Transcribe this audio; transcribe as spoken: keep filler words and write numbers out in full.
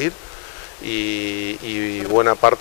Y, y buena parte.